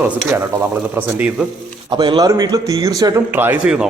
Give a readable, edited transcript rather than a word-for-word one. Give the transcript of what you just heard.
റെസിപ്പിയാണ് കേട്ടോ നമ്മളിന്ന് പ്രസന്റ് ചെയ്തത്. അപ്പോൾ എല്ലാവരും വീട്ടിൽ തീർച്ചയായിട്ടും ട്രൈ ചെയ്ത് നോക്കണം.